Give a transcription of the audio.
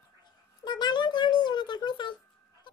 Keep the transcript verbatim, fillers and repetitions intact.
ดอกดาวเรืองที่เฮามีอยู่นะจ๊ะโรยใส่